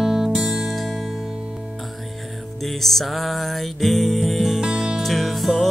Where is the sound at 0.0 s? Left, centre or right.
Centre.